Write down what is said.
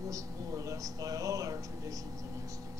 More or less by all our traditions and institutions.